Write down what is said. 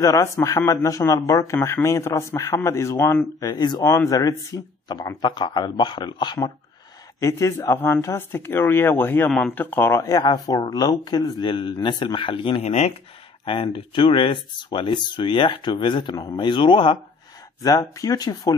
The Ras Muhammad National Park، محمية راس محمد، is on the Red Sea، طبعا تقع على البحر الأحمر. It is a fantastic area، وهي منطقة رائعة، for locals، للناس المحليين هناك، and tourists، وللسياح، to visit، إن هم يزوروها. The beautiful.